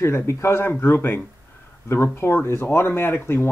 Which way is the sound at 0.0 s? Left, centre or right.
Left.